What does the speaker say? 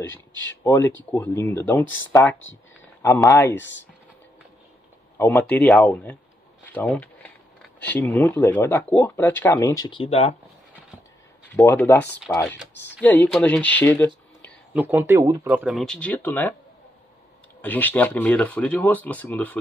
Gente. Olha que cor linda, dá um destaque a mais ao material, né? Então, achei muito legal. É da cor praticamente aqui da borda das páginas. E aí, quando a gente chega no conteúdo propriamente dito, né? A gente tem a primeira folha de rosto, uma segunda folha.